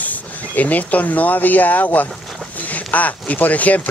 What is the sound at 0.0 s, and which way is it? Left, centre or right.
Speech, left.